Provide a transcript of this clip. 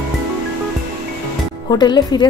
হোটেলে ফিরে।